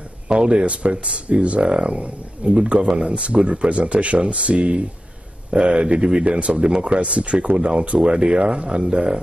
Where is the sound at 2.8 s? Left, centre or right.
Centre.